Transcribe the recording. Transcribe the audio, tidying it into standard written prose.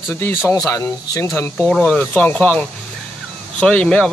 质地松散，形成剥落的状况，所以没有。